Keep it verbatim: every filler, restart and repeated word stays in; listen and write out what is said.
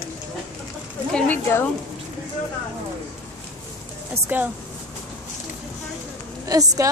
Can we go? Let's go. Let's go.